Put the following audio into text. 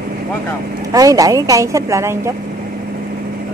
Quá cao. Ê, để cái cây xích lại đây một chút.